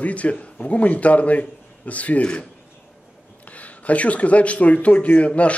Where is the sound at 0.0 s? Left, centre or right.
Left.